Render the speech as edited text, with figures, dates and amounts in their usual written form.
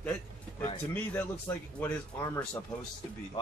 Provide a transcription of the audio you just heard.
That to me, that looks like what his armor's supposed to be.